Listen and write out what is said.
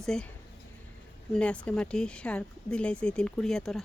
যে এমনি আজকে মাটি সার দিলাইছে, এই দিন কুড়িয়া তোরা।